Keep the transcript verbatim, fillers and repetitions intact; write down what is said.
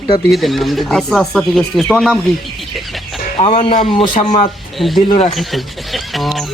দিয়ে দেন নামটা দিয়ে। আচ্ছা আচ্ছা, ঠিক আছে, ঠিক আছে। তোমার নাম কি? আমার নাম মোসাম্মদ দিলুরা খাতুন। ও।